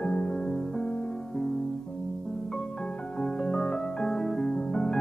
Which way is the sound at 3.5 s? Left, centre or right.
Centre.